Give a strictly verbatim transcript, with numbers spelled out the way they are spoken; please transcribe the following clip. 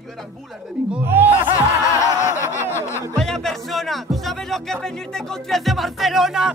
Yo era el Buller de mi cole. Vaya persona, ¿tú sabes lo que es venirte con trece a Barcelona?